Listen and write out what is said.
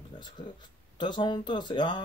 Das und das, ja.